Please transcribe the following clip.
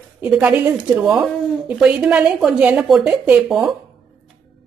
இது கடியில் வச்சிருவோம். இப்போ இது மேலேயும் கொஞ்சம் எண்ணெய் போட்டு தேய்ப்போம்.